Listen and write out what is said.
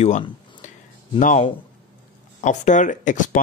Now after expanding